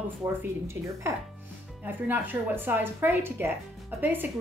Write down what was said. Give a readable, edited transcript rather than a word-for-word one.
Before feeding to your pet. Now, if you're not sure what size prey to get, a basic